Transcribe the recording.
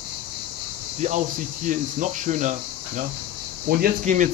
Die Aussicht hier ist noch schöner. Ja. Und jetzt gehen wir